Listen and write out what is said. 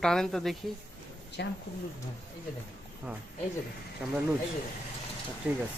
টানেন তো দেখি। চাম খুব লুজ ভাই, এই যে দেখেন। হ্যাঁ। এই যে দেখেন। চামড়া লুজ। এই যে দেখেন। ঠিক আছে।